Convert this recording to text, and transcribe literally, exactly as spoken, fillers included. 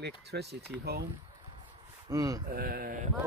Electricity home. Mm. Uh,